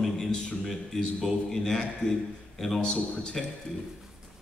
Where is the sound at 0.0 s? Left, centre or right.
Centre.